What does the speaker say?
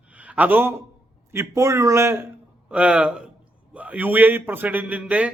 അതോ ഇപ്പോഴുള്ള UAE പ്രസിഡന്റിന്റെ